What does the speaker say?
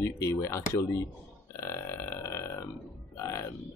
were actually